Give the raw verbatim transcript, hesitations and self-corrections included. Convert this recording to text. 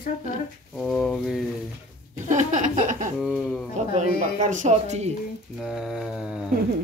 Sabar. Oh, oke. Oh. Sabar Pak Karsodi. Nah.